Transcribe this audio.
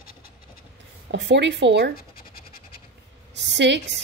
A 44, 6.